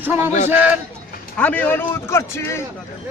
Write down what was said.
সমাবেশের আমি অনুরোধ করছি।